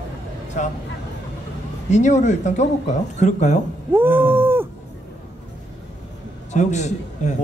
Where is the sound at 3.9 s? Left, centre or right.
Centre.